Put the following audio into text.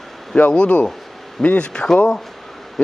야, 우드, 미니 스피커.